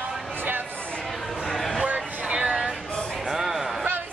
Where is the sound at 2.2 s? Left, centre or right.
Right.